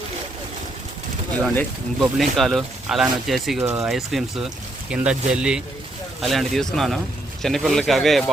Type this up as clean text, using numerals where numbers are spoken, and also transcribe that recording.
ఇదిగోండి బొబ్లింకాలు, అలానే వచ్చేసి ఐస్ క్రీమ్స్, కింద జల్లి అలాంటివి తీసుకున్నాను. చిన్నపిల్లలకి అవే.